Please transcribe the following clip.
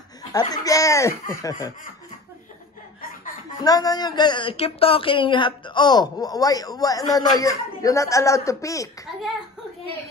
Ate Biel! No, you keep talking. You have to. Oh, why? No, you're not allowed to pick. Okay.